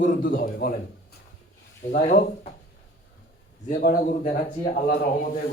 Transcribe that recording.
গরুর দুধ হবে বলেন? তো যাই হোক, যে কটা গরু দেখাচ্ছি আল্লাহর রহমতে।